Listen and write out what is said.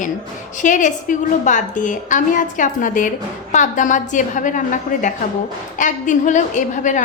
সেই রেসিপিগুলো বাদ দিয়ে আমি আজকে আপনাদের পাবদা মাছ যেভাবে রান্না করে দেখাবো, একদিন হলেও এভাবে।